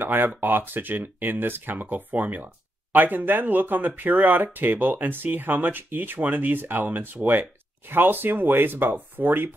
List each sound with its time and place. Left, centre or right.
0.0 s speech: right